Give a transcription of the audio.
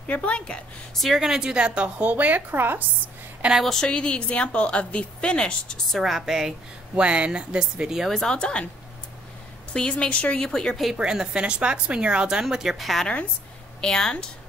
Your blanket. So you're going to do that the whole way across, and I will show you the example of the finished serape when this video is all done. Please make sure you put your paper in the finish box when you're all done with your patterns and